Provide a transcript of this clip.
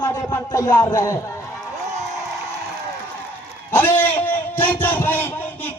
માટે પણ તૈયાર રહે. હવે ચૈતરભાઈ.